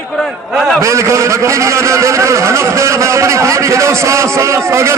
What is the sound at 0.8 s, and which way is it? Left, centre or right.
A man's voice, right.